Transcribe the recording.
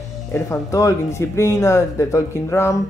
Elephant Talk, Indisciplina, The Talking Drum.